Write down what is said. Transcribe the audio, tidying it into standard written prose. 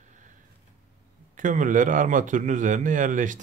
Kömürleri armatürün üzerine yerleştirdim.